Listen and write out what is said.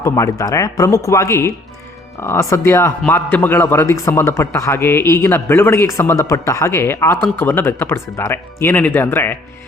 ಮಾಡಿದ್ದಾರೆ. ಪ್ರಮುಖವಾಗಿ ಸದ್ಯ ಮಾಧ್ಯಮಗಳ ವರದಿಗೆ ಸಂಬಂಧಪಟ್ಟ ಹಾಗೆ, ಈಗಿನ ಬೆಳವಣಿಗೆಗೆ ಸಂಬಂಧಪಟ್ಟ ಹಾಗೆ ಆತಂಕವನ್ನು ವ್ಯಕ್ತಪಡಿಸಿದ್ದಾರೆ. ಏನೇನಿದೆ ಅಂದರೆ,